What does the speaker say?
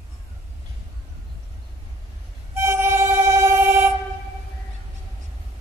(no speech)